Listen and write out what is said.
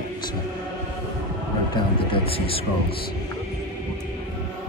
Wrote down the Dead Sea Scrolls.